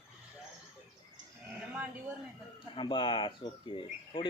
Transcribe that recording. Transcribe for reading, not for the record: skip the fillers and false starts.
मांडीवर नाही तर. हां, बस, ओके. थोडी.